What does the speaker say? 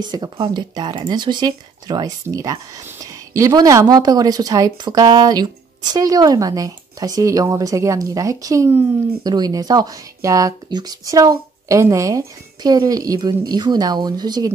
케이스가 포함됐다라는 소식 들어와 있습니다. 일본의 암호화폐 거래소 자이프가 6, 7개월 만에 다시 영업을 재개합니다. 해킹으로 인해서 약 67억 엔의 피해를 입은 이후 나온 소식인데요.